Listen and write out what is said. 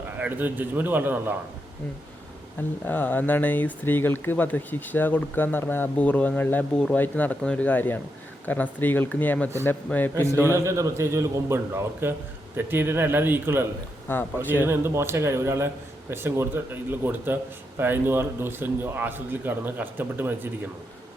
എടുത്ത ജഡ്ജ്മെൻറ്റ് വളരെ നല്ലതാണ്. അല്ല, എന്താണ് ഈ സ്ത്രീകൾക്ക് വധശിക്ഷ കൊടുക്കുക എന്ന് പറഞ്ഞാൽ അപൂർവങ്ങളിലെ അപൂർവമായിട്ട് നടക്കുന്ന ഒരു കാര്യമാണ്. കാരണം സ്ത്രീകൾക്ക് നിയമത്തിന്റെ പിന്തുണ. സ്ത്രീകൾക്ക് എന്താ പ്രത്യേകിച്ച് ഒരു കൊമ്പുണ്ടോ? അവർക്ക് തെറ്റ് ചെയ്തിട്ട് എല്ലാവരും ഈക്വൽ അല്ലേ? അവർ ചെയ്യുന്ന എന്ത് മോശം കാര്യം? ഒരാളെ വിഷം കൊടുത്ത് ഇതിൽ കൊടുത്ത് 11 ദിവസം ആശുപത്രിയിൽ കടന്ന് കഷ്ടപ്പെട്ട് മരിച്ചിരിക്കുന്നു.